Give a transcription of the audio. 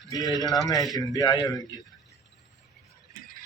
બે જણા અમે અહીંથી ને બે આયા ગયા.